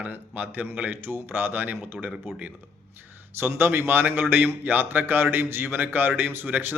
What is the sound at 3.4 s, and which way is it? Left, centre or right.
A man's voice, right.